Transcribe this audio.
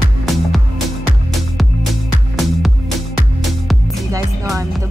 You guys know I'm the